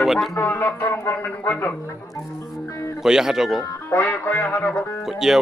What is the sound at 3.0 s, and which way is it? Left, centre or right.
Speech, centre.